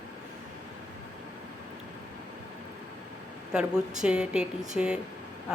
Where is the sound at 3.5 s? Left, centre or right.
Centre.